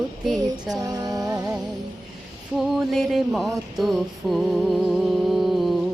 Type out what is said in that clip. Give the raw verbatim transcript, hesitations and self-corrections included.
হতে চাই ফুলের মতো ফুল।